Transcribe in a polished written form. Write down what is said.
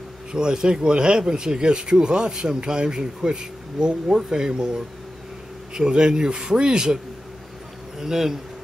So I think what happens, it gets too hot sometimes and quits, won't work anymore. So then you freeze it, and then